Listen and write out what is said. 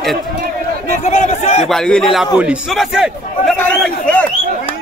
Yo pral rele lapolis.